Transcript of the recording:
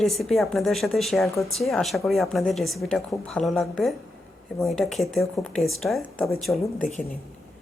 Recipe আপনাদের সাথে share করছি। আশা করি আপনাদের রেসিপিটা খুব ভালো লাগবে এবং এটা খেতেও খুব টেস্ট হয়। তবে চলুন দেখে নিন।